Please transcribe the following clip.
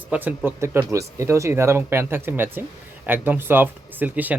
পাচ্ছেন প্রত্যেকটা ড্রেস। এটা হচ্ছে ইনার এবং প্যান্ট থাকছে ম্যাচিং, একদম সফট সিল্কি।